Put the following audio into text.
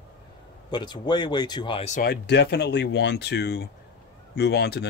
But it's way, way too high. So I definitely want to move on to the